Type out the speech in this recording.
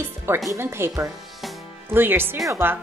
Or even paper. Glue your cereal box.